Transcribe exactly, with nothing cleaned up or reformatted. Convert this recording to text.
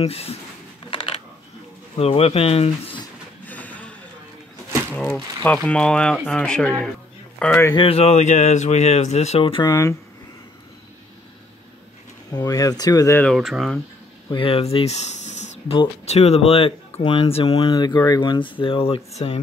Little weapons. I'll pop them all out and I'll show you. Alright, here's all the guys. We have this Ultron. Well, we have two of that Ultron. We have these two of the black ones and one of the gray ones. They all look the same.